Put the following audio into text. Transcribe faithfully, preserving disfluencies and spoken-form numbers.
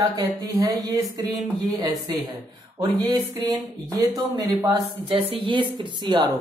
कहती है ये स्क्रीन ये ऐसे है, और ये स्क्रीन ये तो मेरे पास जैसे ये C R O.